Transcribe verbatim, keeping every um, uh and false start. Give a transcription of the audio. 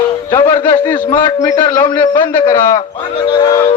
जबरदस्ती smart meter लावणे बंद करा.